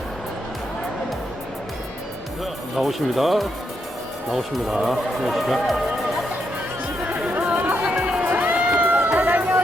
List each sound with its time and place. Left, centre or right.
2.7 s speech: centre
7.1 s chatter: right
7.9 s music: centre
8.3 s crowd: right
8.7 s run: right
9.1 s music: right